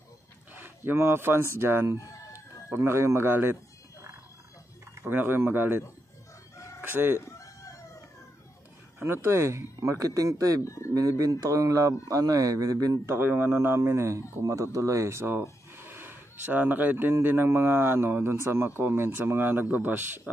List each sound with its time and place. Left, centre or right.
0.6 s speech: right
2.0 s chicken: left
2.7 s speech: right
5.0 s speech: right
6.8 s chicken: right
7.2 s chicken: left
9.0 s speech: right
10.6 s speech: left
11.0 s speech: right
13.0 s speech: right